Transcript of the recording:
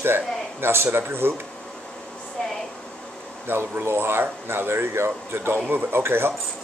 Stay. Now set up your hoop. Stay. Now a little higher. Now there you go. Don't move it. Okay, up.